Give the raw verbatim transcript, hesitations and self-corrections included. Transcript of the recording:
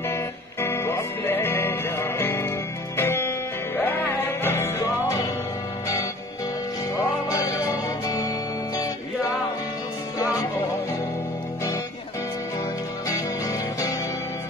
После меня. Это все, что пою я с тобой.